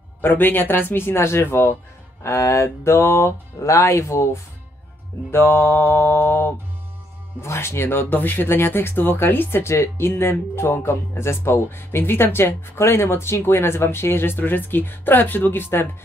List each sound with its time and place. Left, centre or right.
0.2 s speech: left
2.2 s music: left
5.3 s speech: left